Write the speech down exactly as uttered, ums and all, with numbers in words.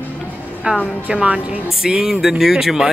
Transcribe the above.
Um, Jumanji. Seeing the new Jumanji.